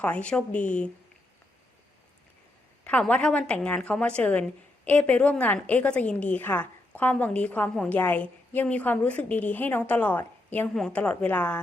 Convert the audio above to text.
ขอให้โชคดี ถามว่าถ้าวันแต่งงานเขามาเชิญ เอไปร่วมงานเอก็จะยินดีค่ะ ความหวังดีความห่วงใย ยังมีความรู้สึกดีๆให้น้องตลอด ยังห่วงตลอดเวลา